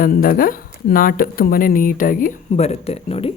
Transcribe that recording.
ಅಂದಾಗ ನಾಟ್ ತುಂಬಾ ನೀಟಾಗಿ ಬರುತ್ತೆ ನೋಡಿ.